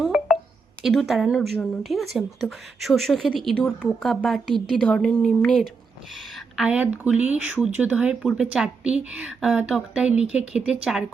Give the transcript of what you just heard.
ইঁদুর তাড়ানোর জন্য, ঠিক আছে। তো শস্য খেতে ইঁদুর, পোকা বা টিড্ডি ধরনের নিম্নের আয়াতগুলি সূর্যোদয়ের পূর্বে 4টি তক্তায় লিখে খেতে 4।